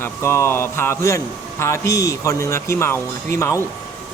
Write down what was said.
ครับก็พาเพื่อนพาพี่คนหนึ่งนะพี่เมานะพี่เมา